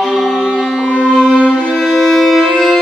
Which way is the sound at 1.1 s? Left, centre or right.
Centre.